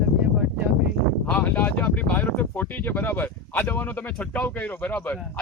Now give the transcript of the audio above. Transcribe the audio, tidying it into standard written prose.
હા, એટલે આજે આપણી બાયોટેક 40 છે, બરાબર? આ દવાનો તમે છંટકાવ કર્યો, બરાબર?